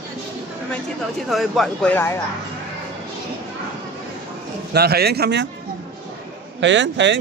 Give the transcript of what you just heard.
莫𨑨迌𨑨迌，抹过来啦。那海燕看咩？海燕，海燕。